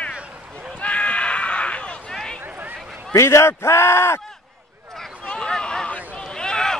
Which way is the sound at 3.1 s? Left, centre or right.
Left.